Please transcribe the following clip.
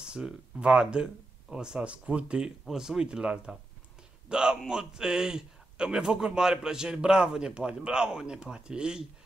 Să vadă, o să asculte, o să uite la asta. Da, mă, ei, mi-a făcut mare plăcere, bravo, nepoate, bravo, nepoate, ei.